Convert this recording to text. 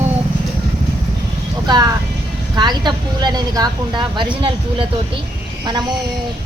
ఒక కాగిత పూలు అనేది కాకుండా ఒరిజినల్ పూలతోటి మనము.